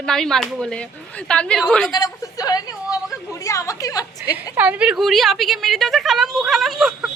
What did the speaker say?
আমি মারবো বলে তানভীর ঘুরে বুঝতে পারেনি, ও আমাকে ঘুরিয়ে আমাকেই মারছে। তানভীর ঘুরিয়ে আপিকে মেরে দিয়েছে, খালাম্বু খালাম্বু।